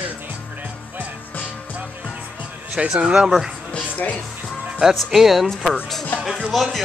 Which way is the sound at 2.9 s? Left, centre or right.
Centre.